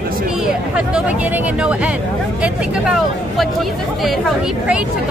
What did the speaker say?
He has no beginning and no end. And think about what Jesus did, how he prayed to